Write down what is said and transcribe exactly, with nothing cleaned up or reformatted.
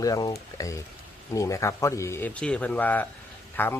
เรื่องไอ้นี่ไหมครับ พอดี FC เพิ่นว่าถาม